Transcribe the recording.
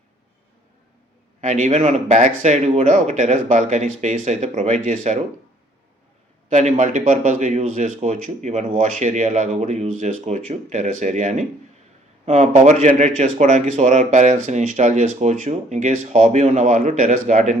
And even మనకు back side కూడా ఒక terrace balcony space అయితే ప్రొవైడ్ చేశారు. దాన్ని మల్టీపర్పస్గా యూజ్ చేసుకోవచ్చు. Even wash area లాగా కూడా యూజ్ చేసుకోవచ్చు టెర్రస్ ఏరియాని. పవర్ జనరేట్ చేసుకోవడానికి సోలార్ ప్యానెల్స్ని ఇన్స్టాల్ చేసుకోవచ్చు. In case hobby ఉన్న వాళ్ళు టెర్రస్ గార్డెన్.